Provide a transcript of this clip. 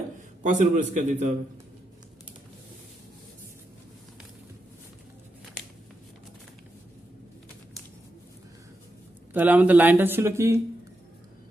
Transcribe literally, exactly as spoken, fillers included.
কসের উপর স্কোয়ার দিতে হবে। তাহলে আমাদের লাইনটা ছিল কি?